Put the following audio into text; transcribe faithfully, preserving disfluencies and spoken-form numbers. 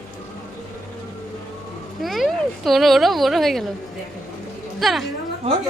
হুম, তোর ওরও বড় হয়ে গেল। দাঁড়া।